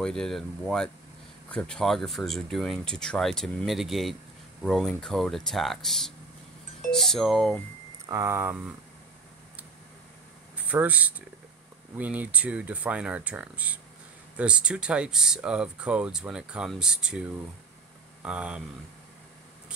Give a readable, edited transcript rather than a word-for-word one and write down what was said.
And what cryptographers are doing to try to mitigate rolling code attacks. So first we need to define our terms. There's two types of codes when it comes to